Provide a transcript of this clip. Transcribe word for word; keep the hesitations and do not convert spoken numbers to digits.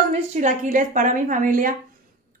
Mis chilaquiles para mi familia.